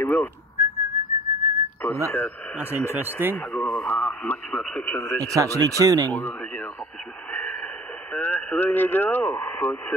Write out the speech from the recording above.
It will. But, well, that's interesting. I go half, maximum of 600. It's actually tuning. 400, you know, obviously. So there you go. But.